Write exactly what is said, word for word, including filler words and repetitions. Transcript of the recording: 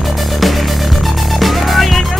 Ai, ai.